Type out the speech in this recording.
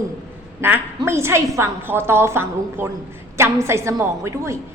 นะ ไม่ใช่ฝั่งพอตอฝั่งลุงพลจำใส่สมองไว้ด้วย